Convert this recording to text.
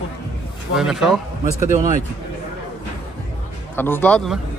Da NFL? Mas cadê o Nike? Tá nos lados, né?